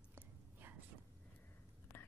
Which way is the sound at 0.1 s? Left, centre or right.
Right.